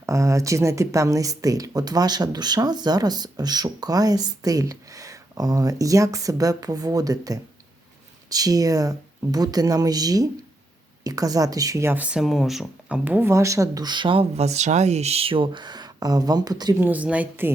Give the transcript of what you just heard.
Чи знайти певний стиль. От ваша душа зараз шукає стиль, як себе поводити, чи бути на межі і казати, що я все можу, або ваша душа вважає, що вам потрібно знайти.